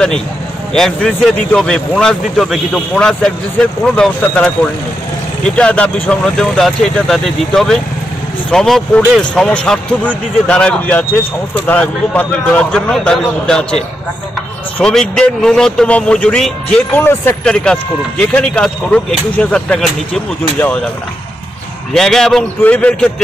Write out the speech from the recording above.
নেই, এক্সগ্রেসিয়া দিতে হবে, বোনাস দিতে হবে, কিন্তু বোনাস এক্সগ্রেসিয়ার কোনো ব্যবস্থা তারা করেননি। এটা দাবি সংক্রান্তের মধ্যে আছে, এটা তাদের দিতে হবে। শ্রম কোডে শ্রম স্বার্থ বিরোধী যে ধারাগুলি আছে সমস্ত ধারাগুলো বাতিল করার জন্য দাবির মধ্যে আছে। শ্রমিকদের ন্যূনতম মজুরি যে কোনো সেক্টরে কাজ করুক, যেখানে কাজ করুক, 21,000 টাকার নিচে মজুরি দেওয়া যাবে না। রেগা এবং 12-এর ক্ষেত্রে।